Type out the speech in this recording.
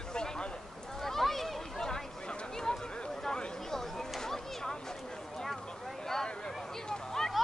Was on wheels and was like chomping his mouth right out.